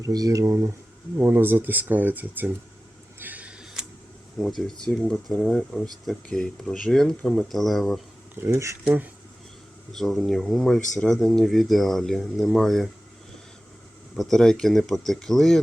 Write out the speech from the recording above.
Розірвано. Воно затискається цим. От і відсік батареї ось такий. Пружинка, металева кришка. Зовні гума і всередині в ідеалі. Немає. Батарейки не потекли.